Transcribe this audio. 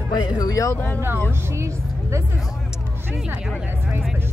Wait, who yelled at him? No, she's not doing this race, but.